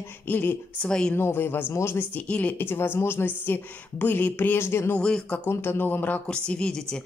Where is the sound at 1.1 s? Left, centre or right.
Left.